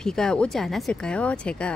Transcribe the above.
비가 오지 않았을까요? 제가